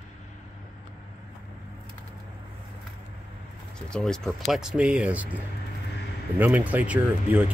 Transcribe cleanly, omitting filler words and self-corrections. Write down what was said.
So it's always perplexed me as the nomenclature of Buick